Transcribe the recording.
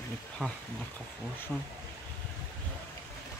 Паҳн қафошон.